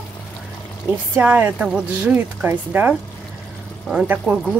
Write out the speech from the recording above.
И вся эта вот жидкость, да, такой